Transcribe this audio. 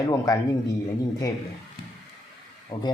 ร่วมกันยิ่งดีและยิ่งเทพเลย โอเค